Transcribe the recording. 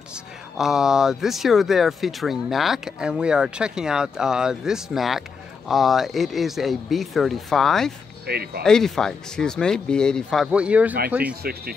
This year they're featuring Mack, and we are checking out this Mack. It is a B35. 85. 85, excuse me, B85. What year is it, please?